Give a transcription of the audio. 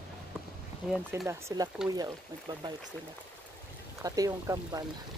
Ayan sila, sila kuya, oh, nagbabike sila. Pati yung kambal.